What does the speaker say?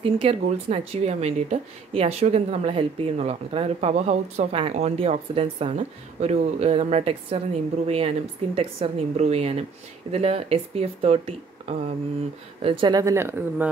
Skin care ഗോൾസിനെ achieve ചെയ്യാൻ വേണ്ടിയിട്ട് ഈ അശ്വഗന്ധ നമ്മളെ ഹെൽപ്പ് ചെയ്യും എന്നുള്ളതാണ്. കാരണം ഒരു power house of antioxidants ആണ്. ഒരു നമ്മുടെ ടെക്സ്ചറിനെ ഇമ്പ്രൂവ് ചെയ്യാനും സ്കിൻ ടെക്സ്ചറിനെ ഇമ്പ്രൂവ് ചെയ്യാനും ഇതിൽ SPF 30 ചിലതിൽ.